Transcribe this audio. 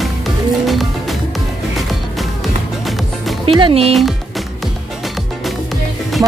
Pila ni?